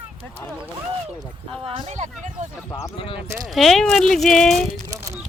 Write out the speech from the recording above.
Problem ఏంటంటే హే మురళీజీ.